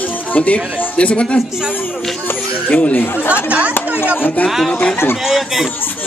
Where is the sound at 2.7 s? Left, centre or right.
Left.